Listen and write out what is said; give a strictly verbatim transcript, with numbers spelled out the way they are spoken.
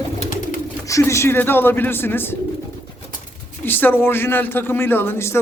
Şu dişiyle de alabilirsiniz. İster orijinal takımıyla alın, ister